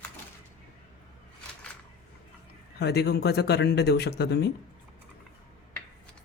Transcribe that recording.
हळदी कुंकवाचा करंड देऊ शकता तुम्ही.